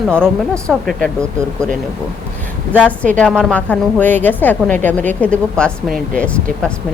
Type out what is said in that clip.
নরম না সফট একটা ডো তৈরি করে নেব। জাস্ট এটা আমার মাখানো হয়ে গেছে। এখন এটা আমি রেখে দেবো 5 মিনিট রেস্টে। 5 মিনিট।